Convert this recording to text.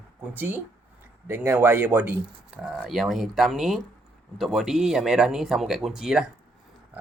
Kunci dengan wire body. Yang hitam ni untuk body, yang merah ni sambung kat kunci lah.